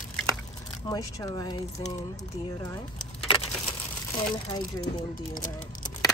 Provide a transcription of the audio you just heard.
Moisturizing deodorant and hydrating deodorant.